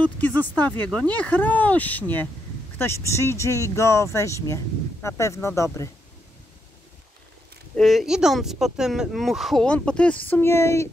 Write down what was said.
Malutki, zostawię go, niech rośnie. Ktoś przyjdzie i go weźmie. Na pewno dobry. Idąc po tym mchu, bo to jest w sumie